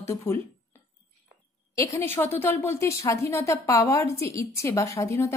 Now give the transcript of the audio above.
ফুল। এখানে শতদল বলতে স্বাধীনতা পাওয়ার যে ইচ্ছে বা স্বাধীনতা।